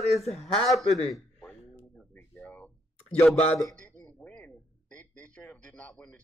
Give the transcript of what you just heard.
Is happening? Crazy, yo. Yo, by the They didn't win. They straight up did not win the